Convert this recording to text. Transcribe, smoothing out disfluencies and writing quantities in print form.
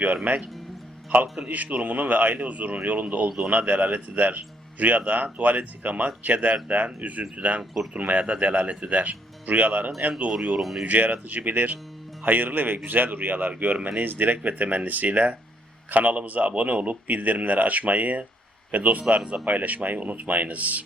Görmek, halkın iş durumunun ve aile huzurunun yolunda olduğuna delalet eder. Rüyada tuvalet yıkamak kederden, üzüntüden kurtulmaya da delalet eder. Rüyaların en doğru yorumunu yüce yaratıcı bilir. Hayırlı ve güzel rüyalar görmeniz dilek ve temennisiyle kanalımıza abone olup bildirimleri açmayı ve dostlarınıza paylaşmayı unutmayınız.